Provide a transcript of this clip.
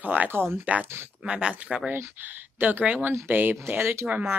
I call them my bath scrubbers. The gray one's Babe, the other two are mine.